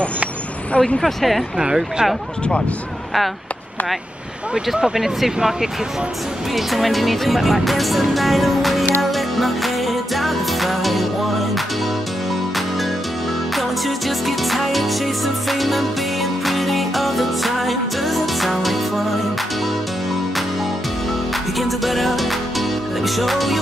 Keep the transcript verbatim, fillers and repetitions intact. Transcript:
Oh, we can cross here. No, because you got to cross twice. Oh, right. We're just popping into the supermarket because Newton Wendy needs some wet wipes. Dance the night away, I let my hair down if I want. Don't you just get tired chasing fame and being pretty all the time? Doesn't sound like fun. You can do better. Let me show you.